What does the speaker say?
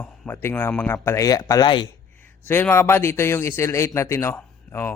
Ating mga palay. So yun mga kabady, ito yung SL8 natin, oh. Oh.